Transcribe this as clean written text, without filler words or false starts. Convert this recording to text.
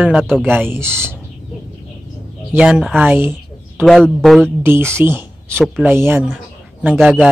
Na to guys, yan ay 12 volt DC supply yan. Nanggagaling.